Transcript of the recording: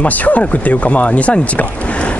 まあしばらくっていうか、まあ2、3日か。